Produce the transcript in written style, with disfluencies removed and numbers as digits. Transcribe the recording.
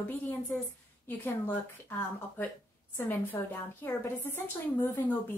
Obediences, you can look, I'll put some info down here, but it's essentially moving